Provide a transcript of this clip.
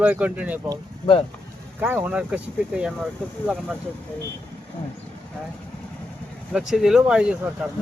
Continue पाऊस. काय होणार, कशी पिकं येणार, कसं लागणार शेतकरी? काय लक्ष दिलं पाहिजे सरकारनं.